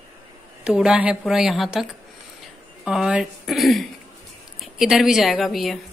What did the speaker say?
तोड़ा है पूरा यहाँ तक, और इधर भी जाएगा अभी ये।